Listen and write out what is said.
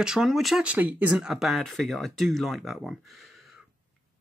Which actually isn't a bad figure. I do like that one.